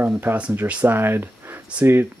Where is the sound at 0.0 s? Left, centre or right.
Right.